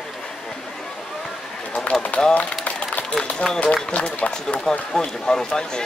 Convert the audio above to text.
네, 감사합니다. 네, 이상으로 인터뷰는 마치도록 하겠고 이제 바로 사인회.